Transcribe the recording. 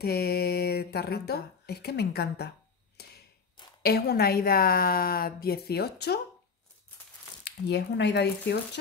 Este tarrito es que me encanta. Es una Aida 18 y es una Aida 18.